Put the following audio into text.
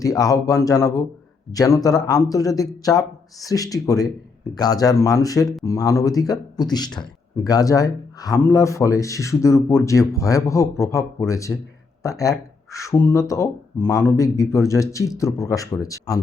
আহ্বান জানাবো যেন তারা আন্তর্জাতিক চাপ সৃষ্টি করে গাজার মানুষের মানবাধিকার প্রতিষ্ঠায়। গাজায় হামলার ফলে শিশুদের উপর যে ভয়াবহ প্রভাব পড়েছে তা এক শূন্যতা ও মানবিক বিপর্যয়ের চিত্র প্রকাশ করেছে।